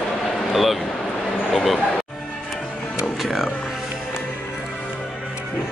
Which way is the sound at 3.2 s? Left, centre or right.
Centre.